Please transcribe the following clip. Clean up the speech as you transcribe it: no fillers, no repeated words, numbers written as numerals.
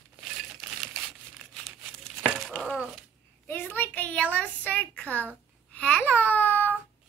Oh, there's like a yellow circle. Hello.